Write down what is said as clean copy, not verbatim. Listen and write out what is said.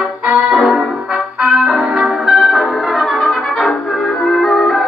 (no speech)